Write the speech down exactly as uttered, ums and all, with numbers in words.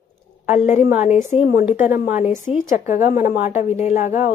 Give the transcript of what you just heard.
అల్లరి మానేసి, మొండితనం మానేసి చక్కగా మన మాట వినేలాగా.